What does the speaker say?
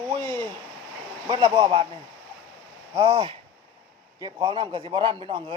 ย เบิดละบ่บาดนี่ เฮ้ย เก็บของนำก็สิบ่ทันพี่น้องเอ๋ย